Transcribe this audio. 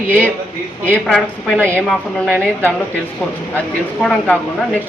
ఏ ఏ products పైన ఏం ఆఫర్లు ఉన్నాయనేది దానిలో తెలుసుకోవచ్చు. అది తెలుసుకోవడం కాకుండా నెక్స్ట్.